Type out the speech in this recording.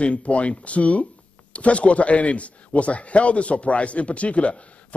0.2. First quarter earnings was a healthy surprise, in particular for